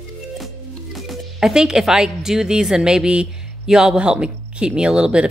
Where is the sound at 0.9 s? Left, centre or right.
Centre.